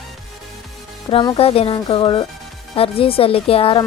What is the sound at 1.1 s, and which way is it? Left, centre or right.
Speech, centre.